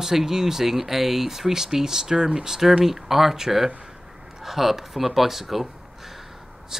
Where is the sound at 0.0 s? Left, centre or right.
Centre.